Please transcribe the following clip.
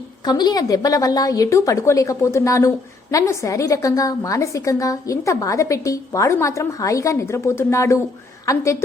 కమిలిన దెబ్బల వల్ల ఎటూ పడుకోలేకపోతున్నాను. నన్ను శారీరకంగా మానసికంగా ఎంత బాధ పెట్టి వాడు మాత్రం హాయిగా నిద్రపోతున్నాడు. అంతెత్తు.